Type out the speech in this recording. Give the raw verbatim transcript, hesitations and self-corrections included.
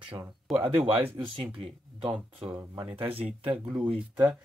Or otherwise you simply don't uh, magnetize it, glue it.